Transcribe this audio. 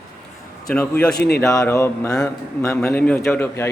ကျွန်တော်ခုရောက်ရှိနေတာကတော့မန္တလေးမြို့ကျောက်တော်ဘုရား။